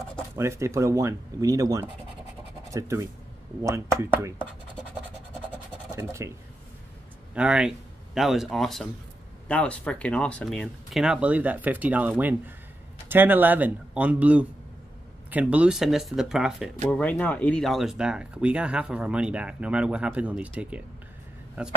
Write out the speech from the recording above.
What if they put a 1? We need a 1. It's a 3. 1, 2, 3. 10K. All right. That was awesome. That was freaking awesome, man. Cannot believe that $50 win. 10-11 on blue. Can blue send us to the profit? We're right now $80 back. We got half of our money back, no matter what happens on these tickets. That's